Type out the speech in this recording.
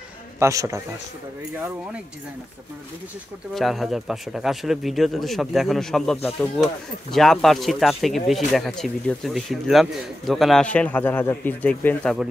500 টাকা। 500 টাকা। এই যে আরো অনেক ডিজাইন আছে, আপনারা দেখে শেষ করতে পারবেন না। 4500 টাকা। আসলে ভিডিওতে তো সব দেখানো সম্ভব না, তবুও যা পারছি তার থেকে বেশি দেখাচ্ছি ভিডিওতে, দেখিয়ে দিলাম। দোকানে আসেন, হাজার হাজার পিস দেখবেন, তারপর।